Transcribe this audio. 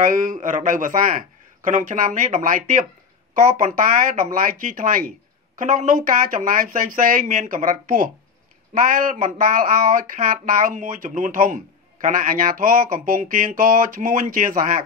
វរដូវវស្សាក្នុងឆ្នាំនេះតម្លៃទាប ក៏ប៉ុន្តែតម្លៃជីថ្លៃ ក្នុងនោះការចំណាយផ្សេងៗមានកម្រិតខ្ពស់ ដែលបណ្ដាលឲ្យខាតដើមមួយចំនួនធំ ខណៈអាជ្ញាធរកំពុងគៀងគរឈ្មួញជាសហ។